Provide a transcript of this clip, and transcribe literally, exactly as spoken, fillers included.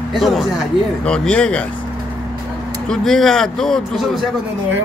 Eso lo decías ayer. No niegas. Tú niegas a todo. Tú. Eso lo decía cuando nos